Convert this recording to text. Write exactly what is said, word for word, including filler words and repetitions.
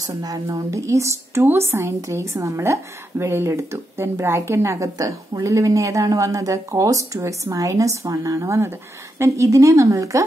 ഉണ്ടായിരുന്നതുകൊണ്ട് ഈ to sine three X നമ്മൾ വെളിയിലെടുത്തു. Then ബ്രാക്കറ്റിനകത്ത് ഉള്ളിൽ പിന്നെ ഏതാണ് വന്നത്? Cos two x minus one ആണ് വന്നത്. Then ഇതിനെ നമ്മൾക്ക്.